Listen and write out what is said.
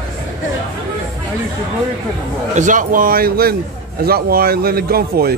I used to work with them all. Is that why Lynn had gone for you?